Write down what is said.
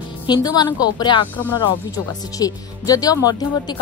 ହିନ୍ଦୁମାନଙ୍କ ଉପରେ ଆକ୍ରମଣର ଅଭିଯୋଗ ଆସିଛି। ଯଦିଓ ମଧ୍ୟବର୍ତ୍ତୀ।